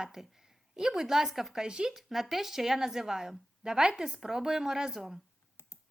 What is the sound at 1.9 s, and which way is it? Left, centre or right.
A woman's voice, centre.